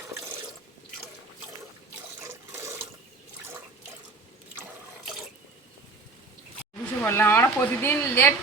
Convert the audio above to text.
বসে পড়লাম। আমরা প্রতিদিন লেট।